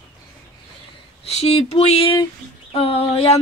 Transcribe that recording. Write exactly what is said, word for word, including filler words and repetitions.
Și puii uh, i-am